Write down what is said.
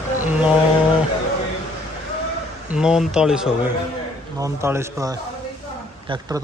9:39 हो गए, 9:39 पर ट्रैक्टर।